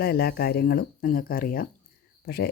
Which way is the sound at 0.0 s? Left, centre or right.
Left.